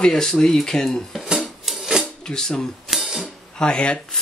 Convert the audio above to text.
Obviously, you can do some hi-hat.